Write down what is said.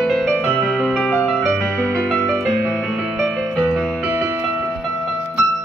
(no speech)